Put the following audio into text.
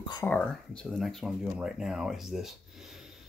Car. And so the next one I'm doing right now is this.